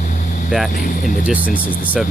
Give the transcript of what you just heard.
That in the distance is the